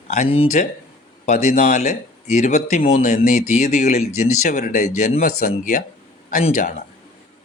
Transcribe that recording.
5, 14, 23 എന്നീ തീയതികളിൽ ജനിച്ചവരുടെ ജന്മസംഖ്യ 5 ആണ്.